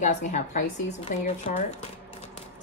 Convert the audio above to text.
You guys can have Pisces within your chart.